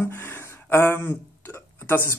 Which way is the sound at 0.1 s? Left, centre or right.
Left.